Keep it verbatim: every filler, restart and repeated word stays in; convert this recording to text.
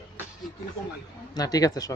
কি- কিরকম লাগে? না, ঠিক আছে সব।